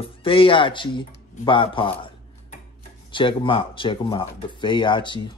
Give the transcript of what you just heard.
Feyachi bipod. Check them out. Check them out. The Feyachi